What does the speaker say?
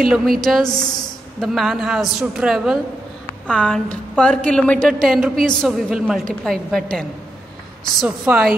Kilometers the man has to travel, and per kilometer 10 rupees, so we will multiply it by 10. So 5.